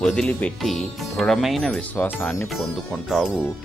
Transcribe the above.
వదిలిపెట్టి దృఢమైన విశ్వాసాన్ని పొందుకుంటావు.